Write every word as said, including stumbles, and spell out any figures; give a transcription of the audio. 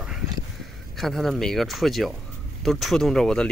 看它的每个触角，都触动着我的。